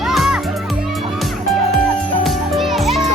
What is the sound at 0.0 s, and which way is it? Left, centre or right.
Music, centre.